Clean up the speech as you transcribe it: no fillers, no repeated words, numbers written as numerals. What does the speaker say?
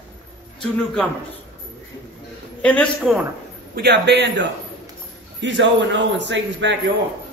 Two newcomers. In this corner, we got Bandoh. He's 0-0 in Satan's backyard.